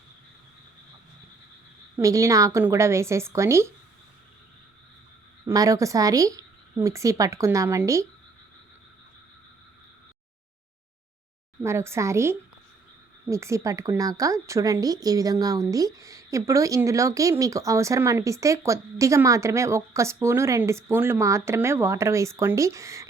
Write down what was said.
మిగిలిన ఆకును కూడా వేసేసుకొని మరొకసారి మిక్సీ పట్టుకుందామండి. మరొకసారి మిక్సీ పట్టుకున్నాక చూడండి ఈ విధంగా ఉంది. ఇప్పుడు ఇందులోకి మీకు అవసరం అనిపిస్తే కొద్దిగా మాత్రమే ఒక్క స్పూను 2 స్పూన్లు మాత్రమే వాటర్ వేసుకోండి.